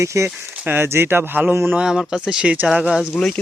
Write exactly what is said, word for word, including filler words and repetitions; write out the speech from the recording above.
দেখে যেটা ভালো মনে হয় আমার কাছে সেই চারা গাছগুলোই।